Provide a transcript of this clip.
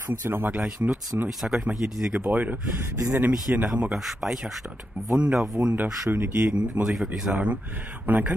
Funktion auch mal gleich nutzen. Ich zeige euch mal hier diese Gebäude. Wir sind ja nämlich hier in der Hamburger Speicherstadt. Wunderschöne Gegend, muss ich wirklich sagen. Und dann könnt